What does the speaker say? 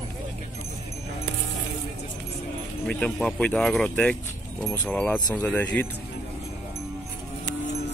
Também estamos com o apoio da Agrotec, vamos falar lá de São José do Egito.